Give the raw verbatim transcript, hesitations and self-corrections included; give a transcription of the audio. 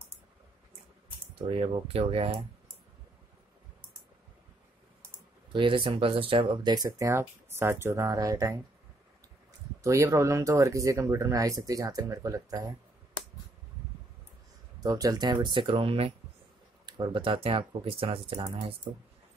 तो ये अब ओके हो गया है। तो ये तो सिंपल सा स्टेप। अब देख सकते हैं आप सात चौदह आ रहा है टाइम। तो ये प्रॉब्लम तो हर किसी कंप्यूटर में आ ही सकती है जहाँ तक मेरे को लगता है। तो अब चलते हैं फिर से क्रोम में और बताते हैं आपको किस तरह से चलाना है इसको।